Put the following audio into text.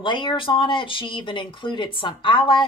Layers on it. She even included some eyelash.